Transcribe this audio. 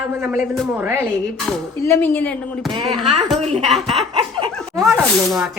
നമ്മളിവിടുന്ന് മുറ ഇളകി പോകും. ഇല്ല, ഇങ്ങനെ രണ്ടും കൂടി. ആവൂല. മോളൊന്ന് നോക്ക.